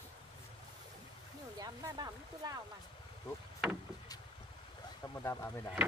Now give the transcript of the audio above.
Nhiều dám ba bảo cứ lao mà. Xong một đam à bên nào.